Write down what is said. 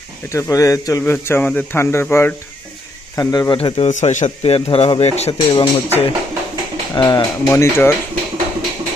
এটার পরে চলবে হচ্ছে আমাদের thunder part. Thunder part হয়তো 6-7 পেয়ার ধরা হবে একসাথে, এবং হচ্ছে মনিটর।